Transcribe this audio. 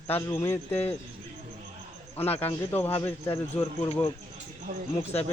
তার রুমেতে অনাকাঙ্ক্ষিতভাবে তার জোরপূর্বক মুখ চাপে।